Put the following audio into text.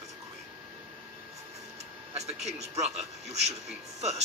The Queen. As the king's brother, you should have been first.